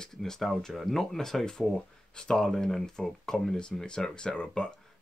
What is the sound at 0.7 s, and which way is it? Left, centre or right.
Speech, centre.